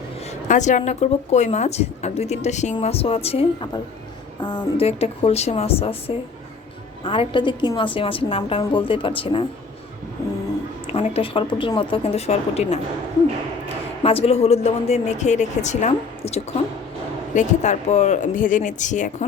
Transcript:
আজ রান্না করব কই মাছ, আর দুই তিনটা শিং মাছও আছে, আবার দু একটা খোলসে মাছ আছে। আর একটা যে কী মাছ, এই মাছের নামটা আমি বলতেই পারছি না। অনেকটা সরপুঁটির মতো, কিন্তু সরপুঁটি না। মাছগুলো হলুদ লবণ দিয়ে মেখেই রেখেছিলাম কিছুক্ষণ রেখে তারপর ভেজে নিচ্ছি এখন।